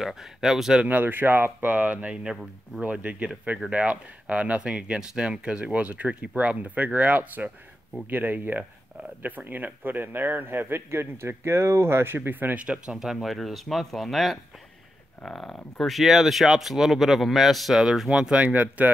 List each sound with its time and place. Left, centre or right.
0.0 s speech: centre
0.8 s speech: right
12.6 s speech: right
18.4 s speech: right